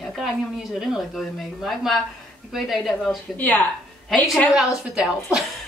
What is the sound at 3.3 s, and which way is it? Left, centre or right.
Speech, left.